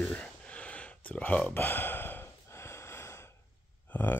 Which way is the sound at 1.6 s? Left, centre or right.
Left.